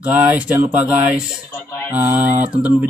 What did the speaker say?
Guys, jangan lupa guys, tonton video.